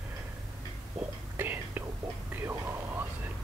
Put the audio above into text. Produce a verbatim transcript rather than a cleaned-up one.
オーケーと OK を合わせ。